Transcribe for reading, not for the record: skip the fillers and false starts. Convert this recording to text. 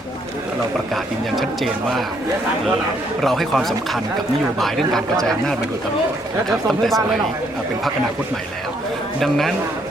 เราประกาศยืนยันชัดเจนว่า เราให้ความสำคัญกับนโยบายเรื่องการกระจายอำนาจมาโดยตลอดนะครับตั้งแต่สมัยเป็นพรรคอนาคตใหม่แล้ว ดังนั้น